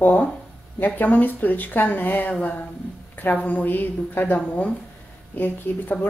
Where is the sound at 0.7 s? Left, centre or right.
Left.